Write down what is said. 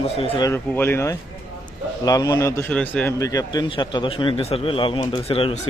থেকে ছেড়ে আসবে পূবালী 9। লালমোহনের উদ্দেশ্যে রয়েছে এমবি ক্যাপ্টেন, 7টা 10 মিনিটে ছাড়বে। লালমোহন থেকে ছেড়ে আসবে।